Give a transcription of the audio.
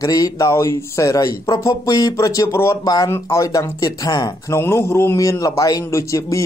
គិរីដោយសេរី។ ប្រភពពីប្រជាពលរដ្ឋបានឲ្យដឹងទៀតថា ក្នុងនោះរួមមានល្បែងដូចជាបៀ។